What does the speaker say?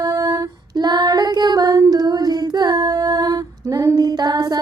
लाडक्या बंधुजीचा नंदिता.